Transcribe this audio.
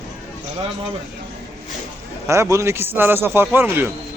Selam abi. He, bunun ikisinin arasında fark var mı diyorsun?